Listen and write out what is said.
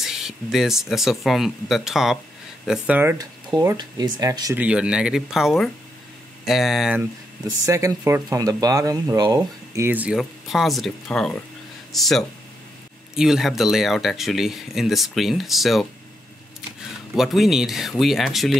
This, so from the top, the third port is actually your negative power, and the second port from the bottom row is your positive power. So you will have the layout actually in the screen. So what we need, we actually